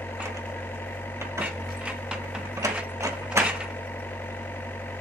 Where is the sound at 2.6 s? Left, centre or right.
Right.